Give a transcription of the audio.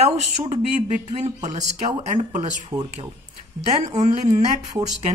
Q should be between plus Q and plus 4Q. Then only net force can